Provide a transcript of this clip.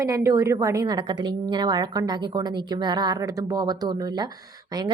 പിന്നെ എന്റെ ഒരു പണിയും നടക്കത്തില്ല. ഇങ്ങനെ വഴക്കുണ്ടാക്കിക്കൊണ്ട് നിൽക്കും. വേറെ ആരുടെ അടുത്തും പോകത്തൊന്നുമില്ല. ഭയങ്കര.